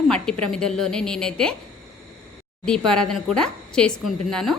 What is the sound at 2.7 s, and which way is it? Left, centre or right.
A woman's voice, centre.